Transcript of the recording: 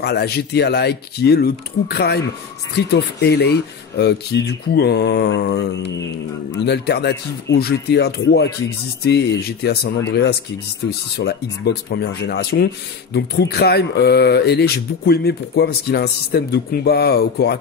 À la GTA Like, qui est le True Crime Street of LA, qui est du coup une alternative au GTA 3 qui existait et GTA San Andreas qui existait aussi sur la Xbox première génération. Donc True Crime LA, j'ai beaucoup aimé. Pourquoi? Parce qu'il a un système de combat au corps à